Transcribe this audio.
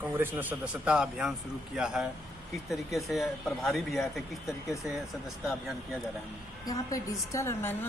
कांग्रेस ने सदस्यता अभियान शुरू किया है, किस तरीके से प्रभारी भी आए थे, किस तरीके से सदस्यता अभियान किया जा रहा है? यहाँ पे डिजिटल और मैनुअल।